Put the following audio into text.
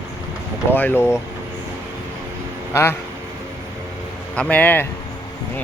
6 ล้อไฮโล อ่ะ ทำแอร์